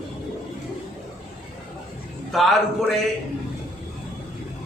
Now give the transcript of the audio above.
তার উপরে।